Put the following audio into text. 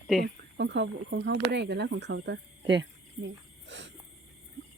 เด้ ของเขาของเขาบ่ได้ก็รักของเขาตัว เด้ นี่